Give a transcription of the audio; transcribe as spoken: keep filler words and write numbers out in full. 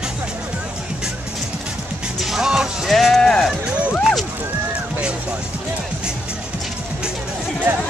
Oh, yeah. Yeah.